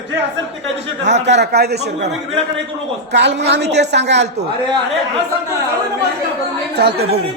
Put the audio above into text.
जे असेल ते कायदेशीर. हा, करा, कायदेशीर करा. विनाकारण हे करू नकोस. काल मग आम्ही तेच सांगायला आलतो. अरे, आज सांगतो, चालू आहे ना माझं काम. चालतंय, बघू.